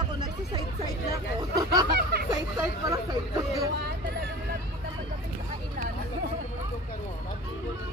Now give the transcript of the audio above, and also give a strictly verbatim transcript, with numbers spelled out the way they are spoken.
Ako, nagsaside-side na ako. Side-side pala, side-side. Talagang love kita pagdating sa kainan.